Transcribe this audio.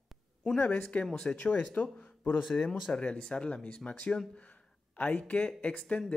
Una vez que hemos hecho esto, procedemos a realizar la misma acción. Hay que extender.